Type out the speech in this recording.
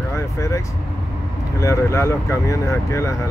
En FedEx, que le arreglaba los camiones aquellas a